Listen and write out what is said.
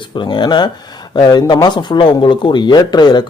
பண்ணுங்க. ஏன்னா இந்த மாதம் ஃபுல்லாக உங்களுக்கு ஒரு ஏற்ற இறக்கம்.